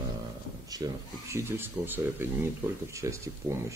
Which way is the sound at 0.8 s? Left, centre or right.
Centre.